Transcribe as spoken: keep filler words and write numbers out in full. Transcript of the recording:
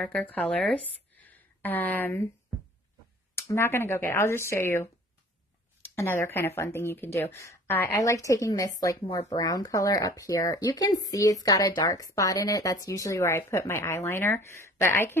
Darker colors. Um, I'm not gonna go get it. I'll just show you another kind of fun thing you can do. Uh, I like taking this like more brown color up here. You can see it's got a dark spot in it. That's usually where I put my eyeliner, but I can